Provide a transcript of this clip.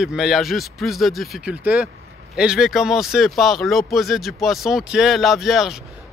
Mais il y a juste plus de difficultés. Et je vais commencer par l'opposé du poisson qui est la Vierge.